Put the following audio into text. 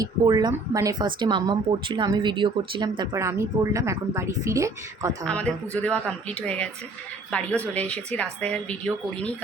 পড়লাম, মানে ফার্স্টে মাম্মাম পড়ছিল, আমি ভিডিও করছিলাম, তারপর আমি পড়লাম। এখন বাড়ি ফিরে কথা। আমাদের পুজো দেওয়া কমপ্লিট হয়ে গেছে, বাড়িও চলে এসেছি। রাস্তায় আর ভিডিও করিনি।